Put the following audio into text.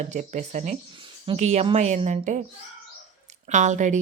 అని చెప్పేసి అని. ఇంక ఈ అమ్మాయి ఏంటంటే ఆల్రెడీ.